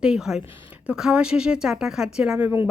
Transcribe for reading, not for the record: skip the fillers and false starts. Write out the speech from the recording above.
হয়। তো খাওয়া শেষে চাটা খাচ্ছিলাম এবং।